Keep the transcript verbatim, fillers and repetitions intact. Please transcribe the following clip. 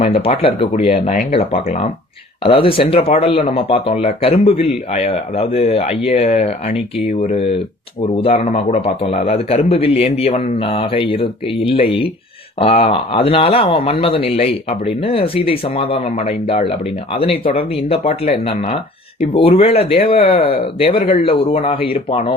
இந்த பாட்டுல இருக்கக்கூடிய நயங்களை பார்க்கலாம். அதாவது சென்ற பாடல்ல நம்ம பார்த்தோம்ல, கரும்பு வில், அதாவது ஐய அணிக்கு ஒரு ஒரு உதாரணமா கூட பார்த்தோம்ல. அதாவது கரும்பு வில் ஏந்தியவனாக இருக்க இல்லை, ஆஹ் அதனால அவன் மன்மதன் இல்லை அப்படின்னு சீதை சமாதானம் அடைந்தாள் அப்படின்னு. அதனை தொடர்ந்து இந்த பாட்டுல என்னன்னா, இப்போ ஒருவேளை தேவ தேவர்கள்ல ஒருவனாக இருப்பானோ.